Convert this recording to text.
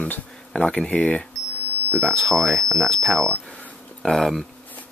And I can hear that that's high and that's power.